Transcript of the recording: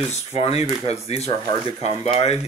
It's funny because these are hard to come by.